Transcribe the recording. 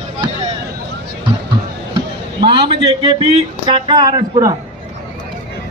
माम JKP काका आरसपुरा।